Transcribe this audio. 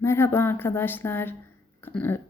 Merhaba arkadaşlar.